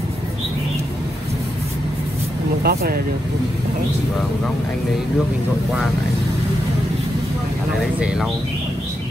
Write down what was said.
Một góc này được. Vâng, một góc anh lấy nước anh dội qua lại. Lấy rẻ lau.